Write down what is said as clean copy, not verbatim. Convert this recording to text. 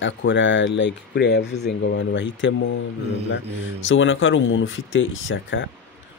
Akora like kuriya yavuze ngo abantu bahitemo bla bla bla. So ubona ko ari umuntu ufite ishyaka.